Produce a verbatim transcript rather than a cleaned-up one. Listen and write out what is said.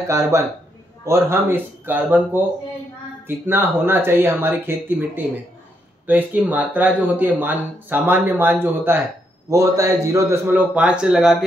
Carbon, और हम इस कार्बन को कितना होना चाहिए हमारी खेत की मिट्टी में, तो इसकी मात्रा जो होती है, मान सामान्य मान जो होता है वो होता है जीरो दशमलव पाँच से लगा के।